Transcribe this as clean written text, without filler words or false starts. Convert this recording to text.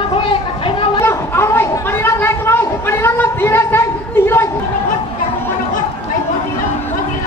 เขาเอกไถนาไว้เอาเลยมาดีรัตแรงเลยมาดีรัตตีแรงแซงหนีเลย ไปหัวสีแล้วหัวสี